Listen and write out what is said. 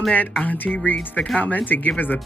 Auntie reads the comments and give us a